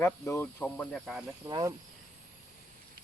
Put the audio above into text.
ครับดูชมบรรยากาศนะครับ